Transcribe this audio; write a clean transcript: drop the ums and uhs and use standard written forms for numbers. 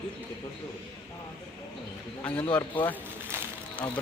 அங்கேருந்து வரப்போ.